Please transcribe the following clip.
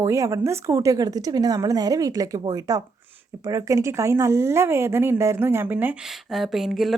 പോയി അവിടുന്ന് സ്കൂട്ടിയൊക്കെ എടുത്തിട്ട് പിന്നെ നമ്മൾ നേരെ വീട്ടിലേക്ക് പോയിട്ടോ. ഇപ്പോഴൊക്കെ എനിക്ക് കൈ നല്ല വേദന ഉണ്ടായിരുന്നു. ഞാൻ പിന്നെ പെയിൻ കില്ലർ.